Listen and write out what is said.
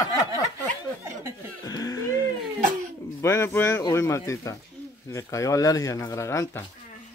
Bueno, pues, uy, Martita, le cayó alergia en la garganta.